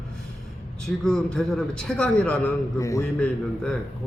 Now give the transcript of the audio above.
지금 대전에 채강이라는 그 예. 모임에 있는데.